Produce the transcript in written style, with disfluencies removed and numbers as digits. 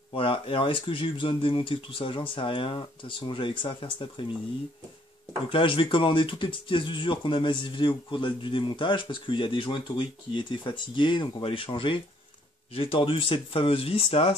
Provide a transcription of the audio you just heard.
Voilà, et alors est-ce que j'ai eu besoin de démonter tout ça? J'en sais rien. De toute façon, j'avais que ça à faire cet après-midi. Donc là, je vais commander toutes les petites pièces d'usure qu'on a masivelées au cours du démontage, parce qu'il y a des joints toriques qui étaient fatigués, donc on va les changer. J'ai tordu cette fameuse vis là.